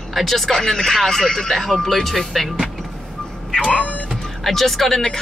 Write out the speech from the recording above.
I just gotten in the car, so it did that whole Bluetooth thing. You what? I just got in the